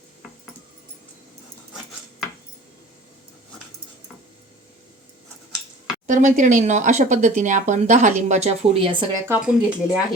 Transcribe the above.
तर मैत्रिणींनो, अशा पद्धतीने आपण 10 लिंबाच्या फोडी या सगळ्या कापून घेतलेल्या आहेत.